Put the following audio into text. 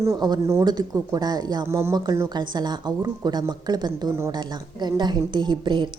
ಅವ್ರು ನೋಡೋದಕ್ಕೂ ಕೂಡ ಯಾವ ಮೊಮ್ಮಕ್ಕಳನ್ನೂ ಕಳ್ಸಲ್ಲ, ಅವರು ಕೂಡ ಮಕ್ಕಳು ಬಂದು ನೋಡಲ್ಲ. ಗಂಡ ಹೆಂಡತಿ ಇಬ್ಬರೇ ಇರ್ತಾರೆ.